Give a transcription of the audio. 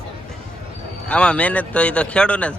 આમાં મહેનત તો એ તો ખેડૂતને જ.